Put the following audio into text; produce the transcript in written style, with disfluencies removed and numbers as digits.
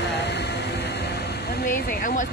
Amazing. And what's